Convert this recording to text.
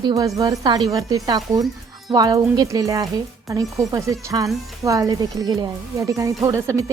दिवसभर साडीवरती टाकून वाळवून घेतलेले आहे आणि खूप असे छान वाळले देखील गेले आहे. या ठिकाणी थोडंसं मी